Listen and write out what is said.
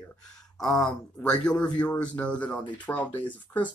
Regular viewers know that on the 12 Days of Christmas,